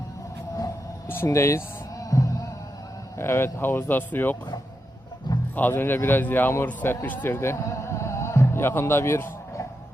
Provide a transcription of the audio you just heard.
İçindeyiz. Evet, havuzda su yok. Az önce biraz yağmur serpiştirdi. Yakında bir